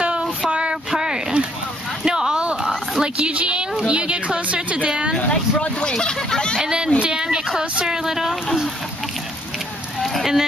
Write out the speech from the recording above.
So far apart? No, all like Eugene, you get closer to Dan. Like Broadway. And then Dan get closer a little. And then.